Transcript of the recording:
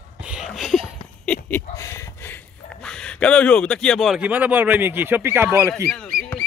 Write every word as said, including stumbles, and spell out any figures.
Cadê o jogo? Tá aqui a bola aqui. Manda a bola pra mim aqui. Deixa eu picar a bola aqui.